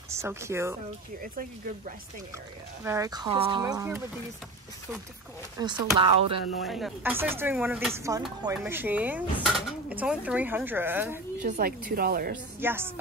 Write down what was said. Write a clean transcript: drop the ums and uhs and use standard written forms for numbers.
So cute. So cute. It's like a good resting area. Very calm. Coming up here with these is so difficult. It was so loud and annoying. Esther's doing one of these fun coin machines. It's only 300. Which is like $2. Yes.